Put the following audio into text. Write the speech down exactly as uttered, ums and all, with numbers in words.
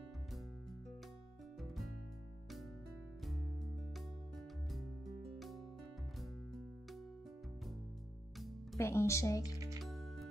به این شکل.